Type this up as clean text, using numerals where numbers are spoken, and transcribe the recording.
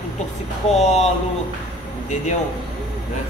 Com torcicolo, entendeu? Né?